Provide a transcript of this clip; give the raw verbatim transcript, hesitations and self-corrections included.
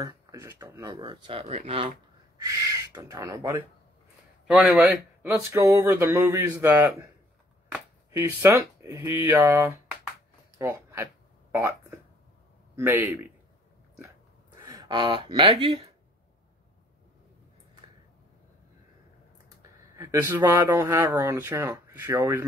I just don't know where it's at right now. Shh, don't tell nobody. So anyway, let's go over the movies that he sent. He, uh, well, I bought maybe. Uh, Maggie. This is why I don't have her on the channel. She always